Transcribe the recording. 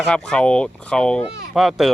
ครับ เขาพ่อเติม